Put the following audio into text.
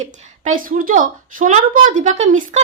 তাই সূর্য সোনার উপর দীপাকে মিসকা।